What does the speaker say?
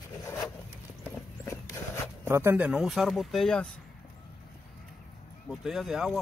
Traten de no usar botellas de agua.